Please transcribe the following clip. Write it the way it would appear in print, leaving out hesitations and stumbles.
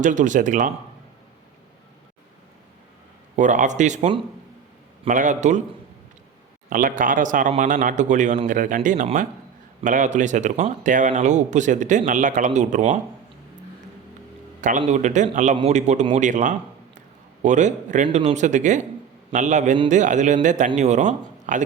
மஞ்சள் தூள் சேர்த்துக்கலாம். ஒரு 1/2 டீஸ்பூன் மிளகாத்தூள். நல்லா காரசாரமான நாட்டுக்கோழி வேணுங்கிறதுக்காண்டி நம்ம மிளகாத்தூளையும் சேர்த்துருக்கோம். தேவையான அளவு உப்பு சேர்த்துட்டு நல்லா கலந்து விட்டுருவோம். கலந்து விட்டுட்டு நல்லா மூடி போட்டு மூடிடலாம். ஒரு 2 நிமிஷத்துக்கு நல்லா வெந்து அதுலேருந்தே தண்ணி வரும்.